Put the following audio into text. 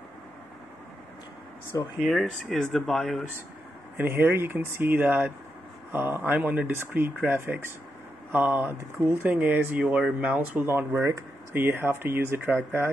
So here is the BIOS, and here you can see that I'm on the discrete graphics. The cool thing is your mouse will not work, so you have to use the trackpad.